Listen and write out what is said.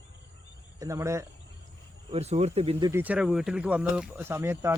നമ്മുടെ ഒരു സുഹൃത്ത് ബിന്ദു ടീച്ചറെ വീട്ടിലേക്ക് വന്ന സമയത്താണ്.